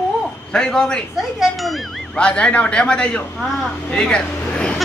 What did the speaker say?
सही कहो करी? सही कह रही हूँ। वाह, जाए ना, टाइम मत आइजो। हाँ। ठीक है।